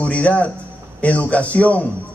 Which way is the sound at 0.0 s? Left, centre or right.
Centre.